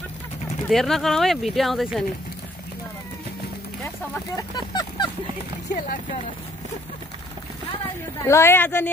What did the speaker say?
धेर नकराउ है, भिडियो आउँदैछ नि। ल है आज नि।